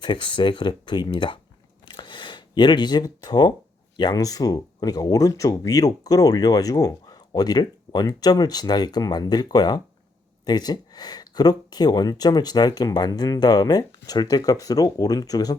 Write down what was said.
Fx의 그래프입니다. 얘를 이제부터 양수, 그러니까 오른쪽 위로 끌어올려 가지고 어디를? 원점을 지나게끔 만들 거야. 되겠지? 그렇게 원점을 지나게끔 만든 다음에 절대값으로 오른쪽에서.